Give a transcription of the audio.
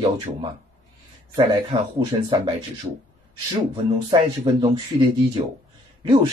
要求吗？再来看沪深300指数，15分钟、30分钟序列低9，60。